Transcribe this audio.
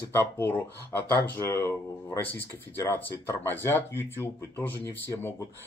Опору, а также в Российской Федерации тормозят YouTube, и тоже не все могут.